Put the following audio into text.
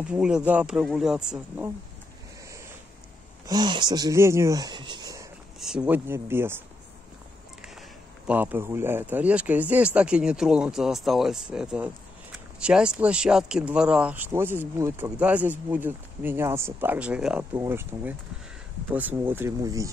Пуля, да, прогуляться. Но, к сожалению, сегодня без папы гуляет Орешка. Здесь так и не тронута осталась эта часть площадки двора. Что здесь будет, когда здесь будет меняться. Также я думаю, что мы посмотрим, увидим.